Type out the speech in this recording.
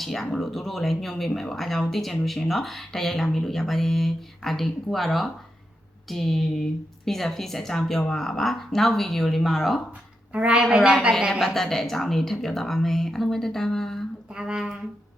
ရှိတာမို့လို့သူတို့ကိုလည်းညွှန်ပေးမယ်ပေါ့။အဲကြောင့်သိချင်လို့ရှိရင်တော့တိုက်ရိုက်လာမေးလို့ရပါတယ်။အဒီအခုကတော့ဒီ visa fees အကြောင်းပြောပါပါ။နောက်ဗီဒီယိုလေးမှာတော့ arrival နဲ့ပတ်သက် ပတ်သက်တဲ့အကြောင်းလေးထပ်ပြောသွားပါမယ်အားလုံးပဲတာ့တာပါ။ ဒါပါ။